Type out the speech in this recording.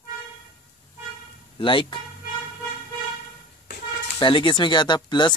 Like पहले case में क्या था, प्लस।